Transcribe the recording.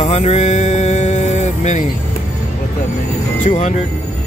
100 mini. What's that mini? 200.